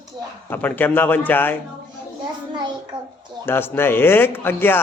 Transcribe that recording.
આ પણ કેમ ના વંચાય? 10 ને 1 11. 10 ને 1 11.